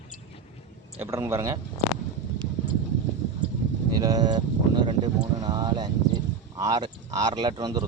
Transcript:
எப்படி இருக்குன்னு பாருங்கள். இதில் 1 2 3 4 5 6 6 லிட்டர் வந்து.